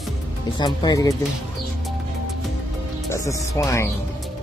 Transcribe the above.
Dia sampai dia kata tak sesuai.